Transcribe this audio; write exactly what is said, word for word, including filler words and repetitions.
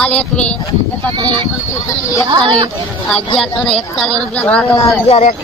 એકવીસ, એકત્રીસ, એકતાલીસ, અગિયારસો ને એકતાલીસ રૂપિયા. અગિયાર.